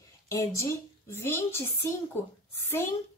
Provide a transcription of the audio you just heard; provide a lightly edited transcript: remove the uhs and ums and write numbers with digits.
É de 25 centavos.